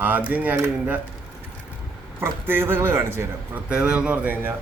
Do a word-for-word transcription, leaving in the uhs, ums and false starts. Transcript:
ആദ്യം ഞാൻ ഇതിന്റെ പ്രത്യേകതകൾ കാണിച്ചു തരാം. പ്രത്യേകതകൾ എന്ന് പറഞ്ഞു കഴിഞ്ഞാൽ.